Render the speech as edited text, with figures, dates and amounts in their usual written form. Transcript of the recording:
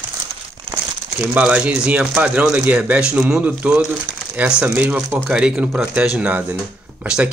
Que embalagenzinha padrão da GearBest no mundo todo, essa mesma porcaria que não protege nada, né? Mas tá aqui.